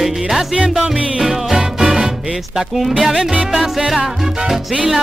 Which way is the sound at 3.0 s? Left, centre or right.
Right.